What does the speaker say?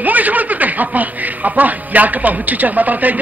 ಮುಗಿಸಿಬಿಡುತ್ತಿದ್ದೆ. ಅಪ್ಪ ಅಪ್ಪ, ಯಾಕಪ್ಪ ಹುಚ್ಚುಚ್ಚಾಗಿ ಮಾತಾಡ್ತಾ ಇದ್ದೆ?